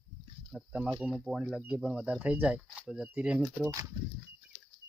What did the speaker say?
તમાકુમાં પાણી લગી પણ વધારે થઈ જાય તો જતી રહે મિત્રો.